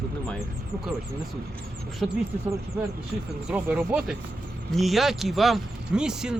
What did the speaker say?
Тут немає. Ну, коротше, не суть. Що 244 Шифенг зробить роботи, ніякий вам ні.